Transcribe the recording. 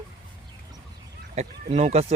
এক নৌকা।